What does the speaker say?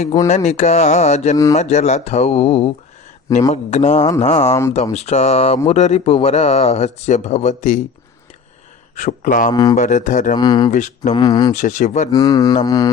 గుణనికా జన్మజలధౌ నిమగ్నానాం దంష్ట్రామురరిపువరాహస్య భవతి. శుక్లాంబరధరం విష్ణుం శశివర్ణం.